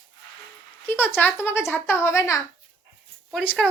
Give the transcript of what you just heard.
কি করছো? আর তোমাকে ঝাড়তে হবে না, পরিষ্কার।